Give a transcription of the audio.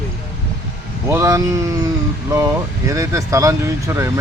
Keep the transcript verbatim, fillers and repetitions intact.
బోధన్లో ఏదైతే స్థలం చూపించారో.